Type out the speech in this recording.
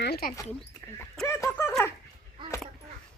రే తొక్కరా.